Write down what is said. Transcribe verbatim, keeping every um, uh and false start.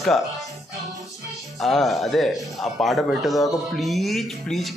అదే ఆ పాట పెట్టేదాకా ప్లీజ్ ప్లీజ్.